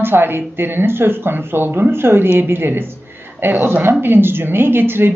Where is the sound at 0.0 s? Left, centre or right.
Right.